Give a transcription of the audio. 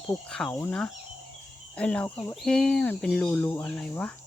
ภูเขานะ ไอ้เราก็ว่าเอ๊ะมันเป็นรูรูอะไรวะ